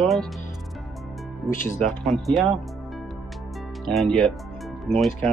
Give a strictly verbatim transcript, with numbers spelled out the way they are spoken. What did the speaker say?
Which is that one here. And yeah, noise